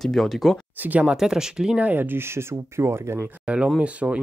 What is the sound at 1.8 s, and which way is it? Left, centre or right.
Speech, right.